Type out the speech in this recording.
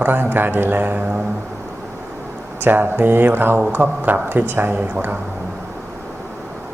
ร่างกายดีแล้ว จากนี้เราก็ปรับที่ใจของเรา